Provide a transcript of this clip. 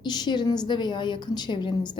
İş yerinizde veya yakın çevrenizde.